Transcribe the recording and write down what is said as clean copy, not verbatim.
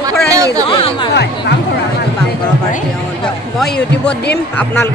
মই ইউটিউবত দিম আপোনালোকে।